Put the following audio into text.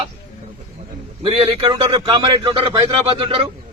మీరు ఇక్కడ ఉంటారు, రేపు కామారెడ్డిలో ఉంటారు, రేపు హైదరాబాద్ ఉంటారు.